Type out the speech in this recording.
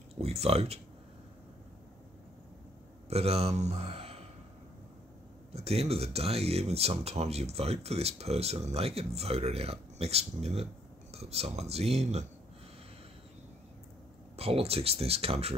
We vote. But at the end of the day, even sometimes you vote for this person and they get voted out next minute. Someone's in. Politics in this country.